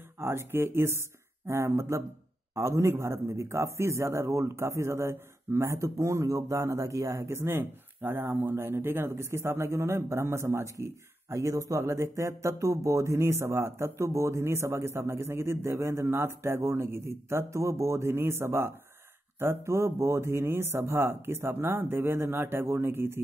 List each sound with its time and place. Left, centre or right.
0.2 s a man's voice: right